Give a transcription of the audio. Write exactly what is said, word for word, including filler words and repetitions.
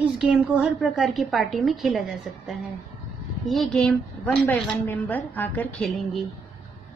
इस गेम को हर प्रकार की पार्टी में खेला जा सकता है। ये game one by one member आकर खेलेंगी।